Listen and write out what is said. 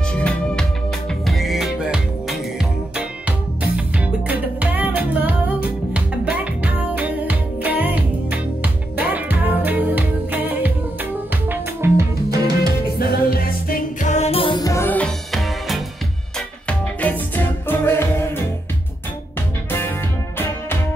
You way back when. We could have fell in love and back out again, back out again. It's not a lasting kind of love. It's temporary.